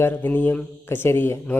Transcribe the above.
વિનિમય કચેરીએ.